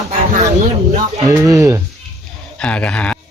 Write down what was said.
หาเงินเนาะ เออ หาก็หา